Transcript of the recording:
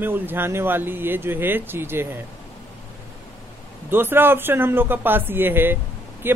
उलझाने वाली ये जो है चीज़ें हैं। दूसरा ऑप्शन हम लोग का पास ये है कि।